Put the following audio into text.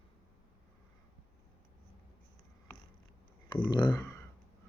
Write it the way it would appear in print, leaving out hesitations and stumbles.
Bunda.